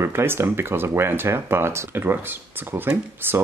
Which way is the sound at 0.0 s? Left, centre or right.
Right.